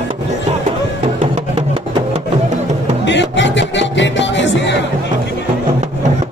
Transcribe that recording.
The Ipatedo Kingdom is here.